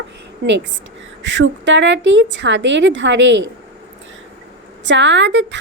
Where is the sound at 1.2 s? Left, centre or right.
Right.